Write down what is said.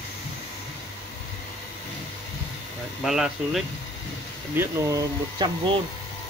Đấy, Panasonic, điện 100V.